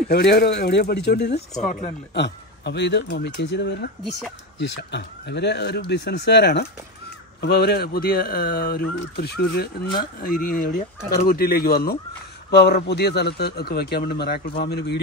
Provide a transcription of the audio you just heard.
എവിടെയാ പഠിച്ചോണ്ടിരുന്നത്? സ്കോട്ട്ലൻഡിൽ. ആ, അപ്പൊ ഇത് മമ്മി ചേച്ചിയുടെ പേര് ജിഷ. ജിഷ. ആ, ഇവര് ഒരു ബിസിനസ്സുകാരാണ്. അപ്പോൾ അവര് പുതിയ ഒരു തൃശ്ശൂരിൽ നിന്ന് എവിടെയാ കറുകുറ്റിയിലേക്ക് വന്നു. അപ്പോൾ അവരുടെ പുതിയ സ്ഥലത്ത് ഒക്കെ വെക്കാൻ വേണ്ടി മിറാക്കിൾ ഫാമിന് വീഡിയോ.